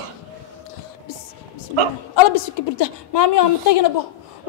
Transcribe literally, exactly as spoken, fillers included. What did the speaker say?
Bis bismillah. Ala bis kibirta maamiyo, ama tagina bo.